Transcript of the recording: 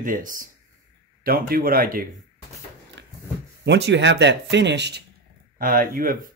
This. Don't do what I do. Once you have that finished, you have